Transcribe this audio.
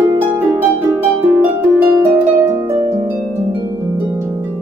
(no speech)